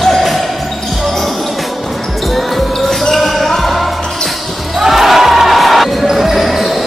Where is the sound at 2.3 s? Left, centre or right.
Centre.